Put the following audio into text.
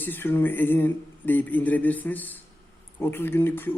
Sürümü edinin deyip indirebilirsiniz. 30 günlük.